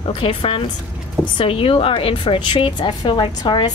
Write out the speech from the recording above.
Okay, friends? So you are in for a treat. I feel like Taurus.